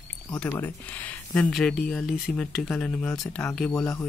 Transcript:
হতে পারে। দেন radially symmetrical animals, এটা আগে বলা হয়েছে।